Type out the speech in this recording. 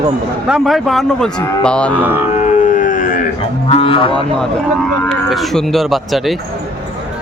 দাম ভাই 52 বলছি। 52, 52,000। বেশ সুন্দর বাচ্চাটি।